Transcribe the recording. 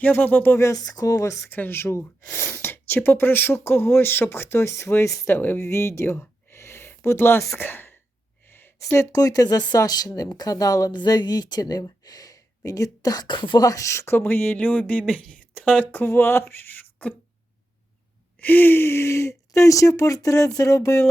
Я вам обов'язково скажу. Чи попрошу когось, щоб хтось виставив відео. Будь ласка, слідкуйте за Сашиним каналом, за Вітіним. Мені так важко, мої любі, мені так важко. Та ще портрет зробила.